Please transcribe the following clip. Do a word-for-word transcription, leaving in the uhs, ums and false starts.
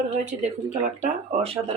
হয়েছে দেখুন কালারটা অসাধারণ।